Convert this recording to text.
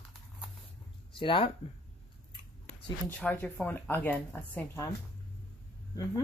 See that? So you can charge your phone again at the same time.